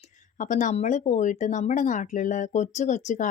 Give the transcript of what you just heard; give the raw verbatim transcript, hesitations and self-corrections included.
അപ്പം നമ്മൾ പോയിട്ട് നമ്മുടെ നാട്ടിലുള്ള കൊച്ചു കൊച്ചു.